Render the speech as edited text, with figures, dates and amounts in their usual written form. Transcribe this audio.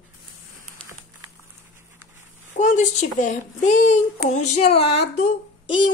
Quando estiver bem congelado, em